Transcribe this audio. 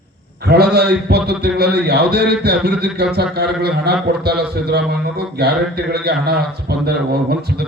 ಕಳೆದ 20 ತಿಂಗಳಲ್ಲಿ ಯಾವುದೇ ರೀತಿ ಅಭಿವೃದ್ಧಿ ಕೆಲಸ ಕಾರ್ಯಗಳಿಗೆ ಹಣ ಕೊಡ್ತಾ ಇಲ್ಲ ಸಿದ್ದರಾಮಯ್ಯನವರು. ಗ್ಯಾರಂಟಿಗಳಿಗೆ ಹಣ ಸ್ಪಂದನೆ ಹೊಂದಿಸೋದಕ್ಕೆ.